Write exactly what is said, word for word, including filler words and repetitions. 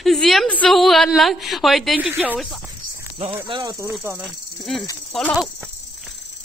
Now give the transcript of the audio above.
Diêm su gần lăng hồi tên cái kiểu. Lo lo lo tu tu nan. Ừ, hello.